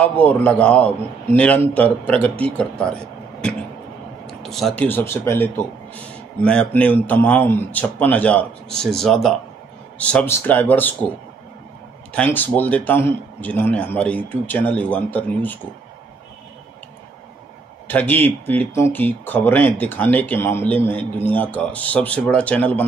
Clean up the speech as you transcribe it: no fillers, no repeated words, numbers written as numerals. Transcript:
और लगाव निरंतर प्रगति करता रहे। तो साथियों, सबसे पहले तो मैं अपने उन तमाम 56,000 से ज़्यादा सब्सक्राइबर्स को thanks बोल देता हूं, जिन्होंने हमारे YouTube channel Yugantar news को ठगी पीड़ितों की खबरें दिखाने के मामले में दुनिया का सबसे बड़ा चैनल बना।